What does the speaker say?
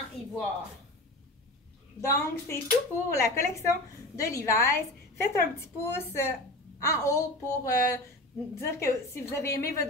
Ivoire. Donc, c'est tout pour la collection de Levi's. Faites un petit pouce en haut pour dire que si vous avez aimé votre